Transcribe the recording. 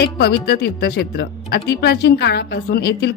एक पवित्र तीर्थक्षेत्र. अतिप्राचीन काळापासून येथील.